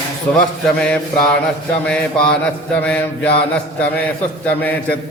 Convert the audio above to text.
सुवश्च मे प्राणश्च मे पानश्च मे व्यानश्च मे सुश्च मे।